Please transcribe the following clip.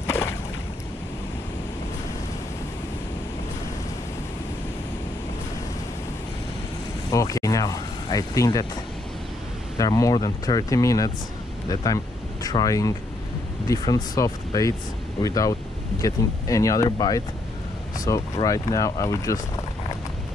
Okay, now I think that there are more than 30 minutes that I'm trying different soft baits without getting any other bite. So right now I will just